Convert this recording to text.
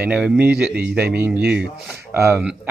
They know immediately they mean you.